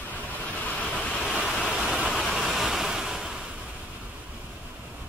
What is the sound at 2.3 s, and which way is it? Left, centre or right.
Waves, centre.